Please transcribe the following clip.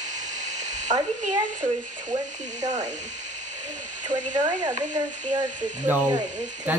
I think the answer is 29. 29? I think that's the answer. 29. No,